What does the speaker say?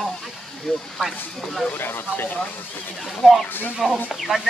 យកប៉ាត់ រត់ចេញ វ៉ាដាច់។